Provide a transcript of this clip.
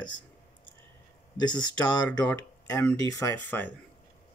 This is tar.md5 file.